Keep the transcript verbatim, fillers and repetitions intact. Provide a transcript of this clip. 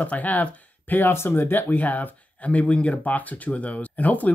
I have, pay off some of the debt we have, and maybe we can get a box or two of those. And hopefully